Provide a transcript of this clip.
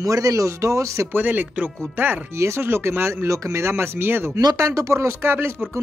Muerde los dos, se puede electrocutar. Y eso es lo que me da más miedo. No tanto por los cables, porque